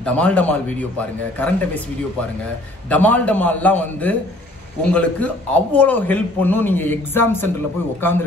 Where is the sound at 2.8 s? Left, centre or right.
Centre.